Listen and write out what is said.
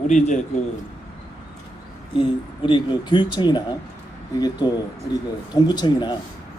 우리 이제 우리 그 교육청이나 이게 또 우리 그 동구청이나.